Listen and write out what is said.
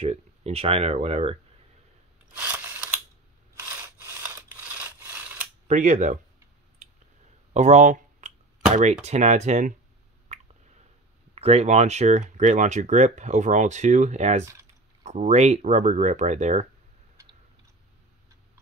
In China or whatever. Pretty good though. Overall, I rate 10 out of 10. Great launcher grip overall too. It has great rubber grip right there.